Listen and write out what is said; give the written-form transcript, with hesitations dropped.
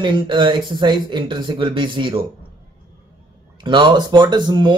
Exercise, intrinsic will be 0. Now spot is more.